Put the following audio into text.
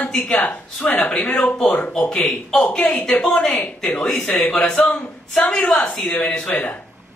Romántica suena primero por OK. OK te pone, te lo dice de corazón, Samir Bazzi de Venezuela.